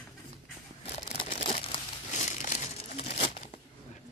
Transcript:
(no speech)